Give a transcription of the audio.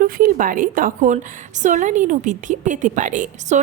Chlorophyll বাড়ে তখন সোলানিনও বৃদ্ধি পেতে পারে।